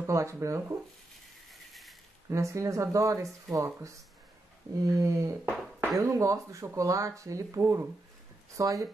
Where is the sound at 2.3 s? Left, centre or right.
Right.